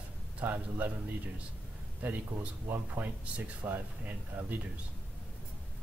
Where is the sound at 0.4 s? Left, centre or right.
Right.